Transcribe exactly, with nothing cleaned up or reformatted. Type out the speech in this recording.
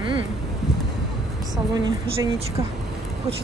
В салоне Женечка хочет.